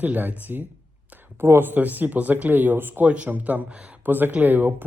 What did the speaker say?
Вентиляції. Просто всі позаклеював скотчем, там позаклеював.